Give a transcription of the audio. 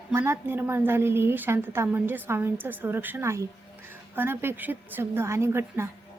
मनात निर्माण झालेली ही शांतता म्हणजे स्वामींचं संरक्षण आहे. अनपेक्षित शब्द आणि घटना.